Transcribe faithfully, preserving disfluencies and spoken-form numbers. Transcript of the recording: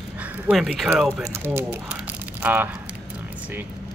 Wimpy cut open. Ooh. Uh, let me see.